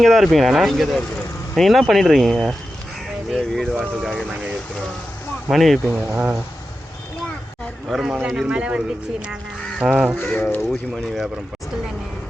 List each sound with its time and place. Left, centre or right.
0.0 s speech: centre
5.5 s speech: centre
5.9 s speech: right
7.9 s speech: centre
8.4 s a man's voice: centre
9.8 s a man's voice: centre
10.3 s speech: centre
10.6 s speech: centre